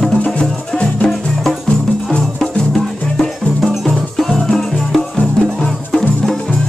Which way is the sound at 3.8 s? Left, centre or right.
Centre.